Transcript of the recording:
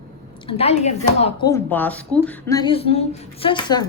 Далі я взяла ковбаску нарізну, це.